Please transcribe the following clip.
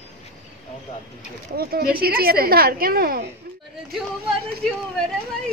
ও, তোমাদের কেচি এত ধার কেন? ঝুমার ঝুমার।